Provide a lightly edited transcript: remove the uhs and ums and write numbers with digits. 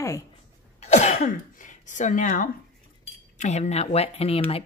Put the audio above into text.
Okay, so now I have not wet any of my